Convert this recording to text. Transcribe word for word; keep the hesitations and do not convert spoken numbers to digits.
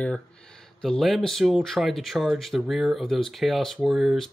The Lammasu tried to charge the rear of those Chaos Warriors.